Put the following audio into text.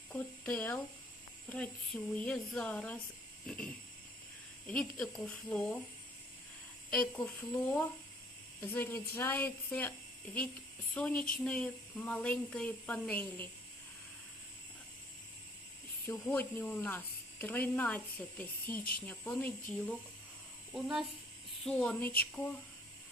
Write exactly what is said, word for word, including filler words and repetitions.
Котел працює зараз від EcoFlow. EcoFlow заряджається від сонячної маленької панелі. Сьогодні у нас тринадцяте січня, понеділок. У нас сонечко.